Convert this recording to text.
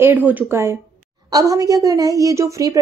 Add हो चुका है। अब हमें क्या करना है, ये जो फ्री